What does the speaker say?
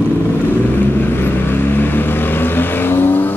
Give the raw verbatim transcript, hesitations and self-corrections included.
(no speech)